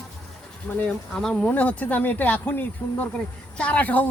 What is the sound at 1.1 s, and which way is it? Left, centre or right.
Speech, centre.